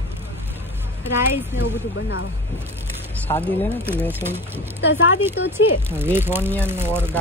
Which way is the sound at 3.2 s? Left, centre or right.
Centre.